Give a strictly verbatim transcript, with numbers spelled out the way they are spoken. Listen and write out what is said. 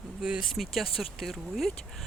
Сміття сортирують.